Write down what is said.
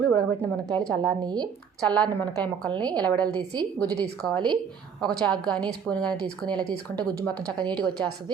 ఉడకబెట్టిన మునక్కాయలు చల్లారిని మునక్కాయ ముక్కల్ని ఇలా విడలు తీసి గుజ్జు తీసుకోవాలి. ఒక చాకు కానీ స్పూన్ కానీ తీసుకుని ఇలా తీసుకుంటే గుజ్జు మొత్తం చక్కగా నీట్గా వచ్చేస్తుంది.